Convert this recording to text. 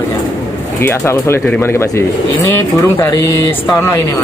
Ini asal usulnya dari mana, Mas? Ini burung dari Stono ini, Mas.